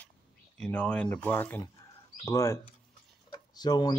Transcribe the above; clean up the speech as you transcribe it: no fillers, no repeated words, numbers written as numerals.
You know, and the barking blood. So when